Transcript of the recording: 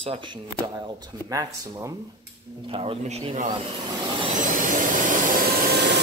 Suction dial to maximum and power the machine on.